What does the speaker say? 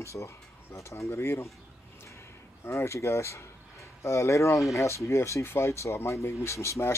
So that's how I'm gonna eat them. All right, you guys. Later on, I'm gonna have some UFC fights, so I might make me some smash.